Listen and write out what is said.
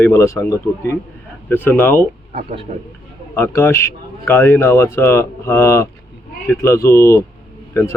मला सांगत होती. त्याचं नाव आकाश काळे. आकाश काळे नावाचा हा तिथला जो त्यांचा.